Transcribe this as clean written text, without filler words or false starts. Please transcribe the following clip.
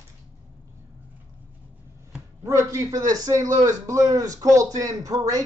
Rookie for the St. Louis Blues, Colton Parayko.